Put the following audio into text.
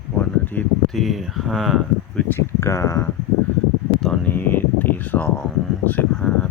วันอาทิตย์ที่ 5 พฤศจิกา ตอนนี้ตี 2:15